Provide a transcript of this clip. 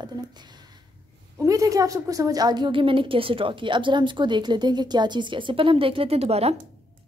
देना। उम्मीद है कि आप सबको समझ आ गई होगी मैंने कैसे ड्रॉ किया। अब ज़रा हम इसको देख लेते हैं कि क्या चीज़ कैसे। पहले हम देख लेते हैं दोबारा।